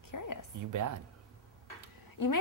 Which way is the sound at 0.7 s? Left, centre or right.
Right.